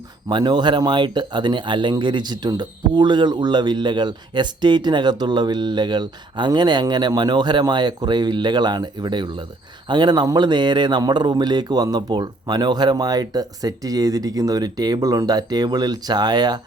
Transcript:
മനോഹരമായിട്ട് അതിനെ അലങ്കരിച്ചിട്ടുണ്ട്. പൂളുകൾ ഉള്ള വില്ലകൾ, എസ്റ്റേറ്റിനകത്തുള്ള വില്ലകൾ, അങ്ങനെ അങ്ങനെ മനോഹരമായ കുറേ വില്ലകളാണ് ഇവിടെയുള്ളത്. അങ്ങനെ നമ്മൾ നേരെ നമ്മുടെ റൂമിലേക്ക് വന്നപ്പോൾ മനോഹരമായിട്ട് സെറ്റ് ചെയ്തിരിക്കുന്ന ഒരു ടേബിളുണ്ട്. ആ ടേബിളിൽ ചായ,